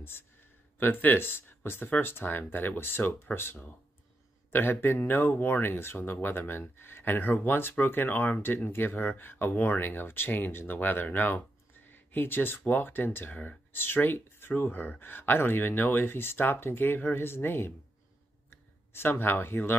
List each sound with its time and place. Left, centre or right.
0.7 s speech: left